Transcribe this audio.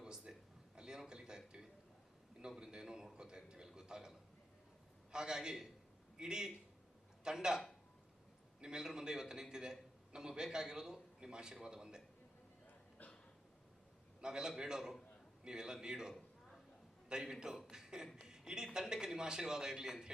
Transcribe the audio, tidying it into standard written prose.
ಹೊಸದೇ, ಅಲ್ಲೇನೋ ಕಲಿತಾ ಇರ್ತೀವಿ, ಇನ್ನೊಬ್ಬರಿಂದ ಏನೋ ನೋಡ್ಕೋತಾ ಇರ್ತೀವಿ, ಅಲ್ಲಿ ಗೊತ್ತಾಗಲ್ಲ. ಹಾಗಾಗಿ ಇಡೀ ತಂಡ ನಿಮ್ಮೆಲ್ಲರ ಮುಂದೆ ಇವತ್ತು ನಿಂತಿದೆ. ನಮಗೆ ಬೇಕಾಗಿರೋದು ನಿಮ್ಮ ಆಶೀರ್ವಾದ ಒಂದೇ. ನಾವೆಲ್ಲ ಬೇಡೋರು, ನೀವೆಲ್ಲ ನೀಡೋರು. ದಯವಿಟ್ಟು ಇಡೀ ತಂಡಕ್ಕೆ ನಿಮ್ಮ ಆಶೀರ್ವಾದ ಇರಲಿ ಅಂತ ಹೇಳಿ.